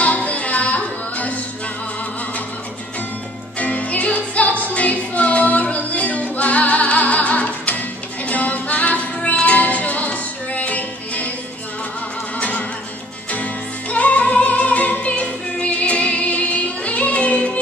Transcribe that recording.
That I was strong. You touched me for a little while, and all my fragile strength is gone. Set me free, leave me.